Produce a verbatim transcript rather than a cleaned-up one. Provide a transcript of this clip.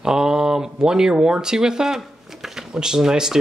Um, one year warranty with that, which is a nice deal.